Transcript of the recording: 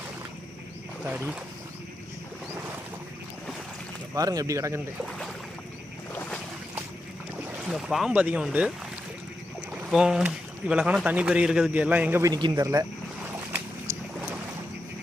தாடி இங்க பாருங்க எப்படி கிடக்குன்ட்டு. இந்த பாம்பு அதிகம் உண்டு. இப்போ இவ்வளோக்கான தண்ணி பெருகி இருக்கிறதுக்கு எல்லாம் எங்கே போய் நிற்கின்னு தெரில.